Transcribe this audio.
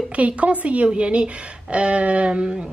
كي conseiller يعني.